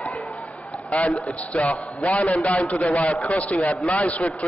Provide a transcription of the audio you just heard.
And it's 1 and 9 to the wire, coasting at nice victory.